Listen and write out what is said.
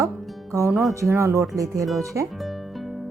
ઘઉંનો ઝીણો લોટ લીધેલો છે.